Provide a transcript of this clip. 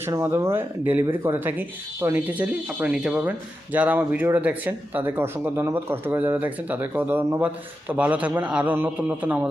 মাধ্যমে ডেলিভারি করে থাকি। তো নিতে চাইলে আপনারা নিতে পারবেন। যারা আমার ভিডিওটা দেখছেন তাদেরকে অসংখ্য ধন্যবাদ, কষ্ট করে যারা দেখছেন তাদেরকেও ধন্যবাদ। তো ভালো থাকবেন, আরও নতুন নতুন আমাদের।